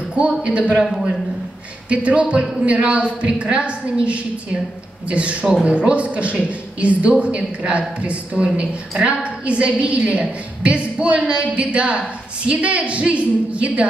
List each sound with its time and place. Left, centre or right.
0.4 s a woman's voice: right
0.7 s a man's voice: centre
1.9 s a woman's voice: right